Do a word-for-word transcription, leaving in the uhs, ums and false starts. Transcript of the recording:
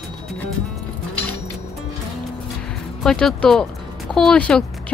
これちょっと高所。